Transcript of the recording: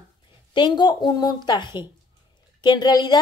Tengo un montaje que en realidad